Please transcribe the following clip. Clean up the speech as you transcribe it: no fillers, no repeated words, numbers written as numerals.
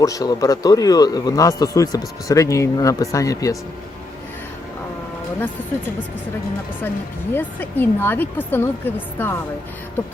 Творчу лабораторію, вона стосується безпосередньо і написання п'єси. Вона стосується безпосередньо написання п'єси і навіть постановки вистави. Тобто